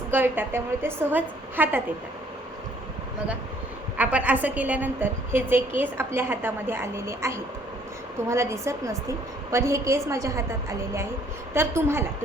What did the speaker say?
गळतात, त्यामुळे ते सहज हातात येतात. बघा, आपण असं केल्यानंतर हे जे केस आपल्या हातामध्ये आलेले आहेत, तुम्हाला दिसत नसतील, पण हे केस माझ्या हातात आलेले आहेत. तर तुम्हाला